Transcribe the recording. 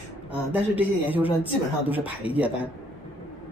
但是这些研修生基本上都是排夜班。